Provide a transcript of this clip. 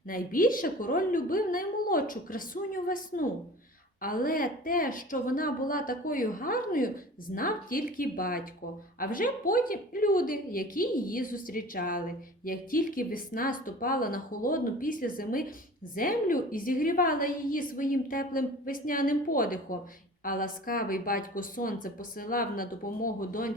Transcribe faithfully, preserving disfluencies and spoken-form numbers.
Найбільше король любив наймолодшу красуню Весну. Але те, що вона була такою гарною, знав тільки батько, а вже потім люди, які її зустрічали. Як тільки весна ступала на холодну після зими землю і зігрівала її своїм теплим весняним подихом, а ласкавий батько сонце посилав на допомогу доньці.